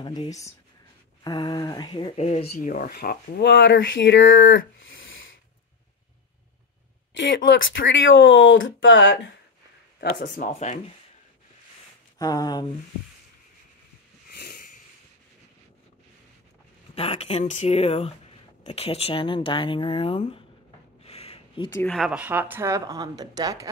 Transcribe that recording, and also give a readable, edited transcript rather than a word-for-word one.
70s. Here is your hot water heater. It looks pretty old, but that's a small thing. Back into the kitchen and dining room. You do have a hot tub on the deck.